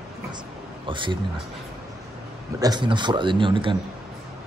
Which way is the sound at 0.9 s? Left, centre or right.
Centre.